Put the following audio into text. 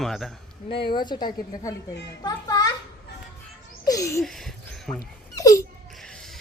मग आता. नाही, वरच्या टाकीतलं खाली करू. पप्पा.